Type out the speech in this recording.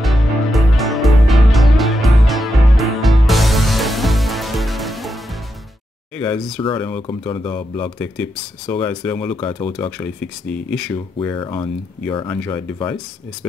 Hey guys, it's Regard and welcome to another Blog Tech Tips. So guys, today I'm going to look at how to actually fix the issue where on your Android device, especially